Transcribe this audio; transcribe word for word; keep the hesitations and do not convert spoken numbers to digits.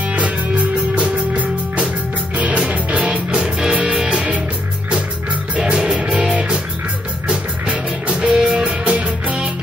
(no speech)